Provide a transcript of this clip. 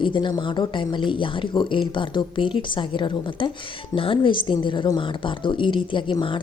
ಇದನ್ನು ಮಾಡೋ ಟೈಮಲ್ಲಿ ಯಾರಿಗೂ ಹೇಳ್ಬಾರ್ದು. ಪೀರಿಯಡ್ಸ್ ಆಗಿರೋರು ಮತ್ತು ನಾನ್ ವೆಜ್ ತಿಂದಿರೋರು ಮಾಡಬಾರ್ದು. ಈ ರೀತಿಯಾಗಿ.